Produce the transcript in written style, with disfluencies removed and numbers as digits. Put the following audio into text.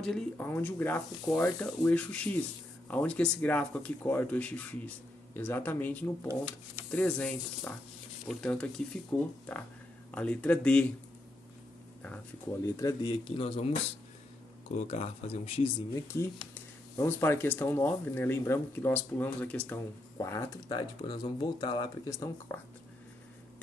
Onde o gráfico corta o eixo X. Aonde que esse gráfico aqui corta o eixo X? Exatamente no ponto 300, tá? Portanto, aqui ficou, tá, a letra D. Tá? Ficou a letra D aqui, nós vamos colocar, fazer um xizinho aqui. Vamos para a questão 9, né? Lembramos que nós pulamos a questão 4, tá? Depois nós vamos voltar lá para a questão 4.